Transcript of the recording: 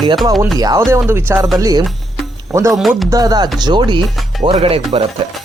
ಅಥವಾ ಒಂದು ಯಾವುದೇ ಒಂದು ವಿಚಾರದಲ್ಲಿ ಒಂದು ಮುದ್ದಾದ ಜೋಡಿ ಹೊರಗಡೆ ಬರುತ್ತೆ.